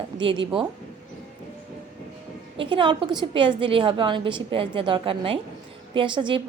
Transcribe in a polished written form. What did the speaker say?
দিয়ে দিব। এখানে অল্প কিছু পেঁয়াজ দিলেই হবে, অনেক বেশি পেঁয়াজ দেওয়া দরকার নাই। পেঁয়াজটা যে